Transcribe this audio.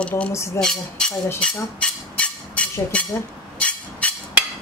Yoğurdumu sizlerle paylaşacağım. Bu şekilde.